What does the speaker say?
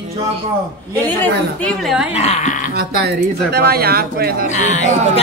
Choco. Es irresistible, vaya. Hasta erizo. No te vayas, pues. Ay,